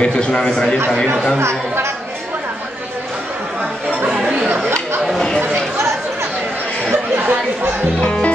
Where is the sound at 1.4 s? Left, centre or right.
Right.